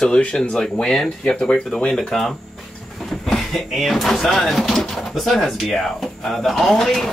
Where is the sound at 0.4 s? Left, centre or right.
Centre.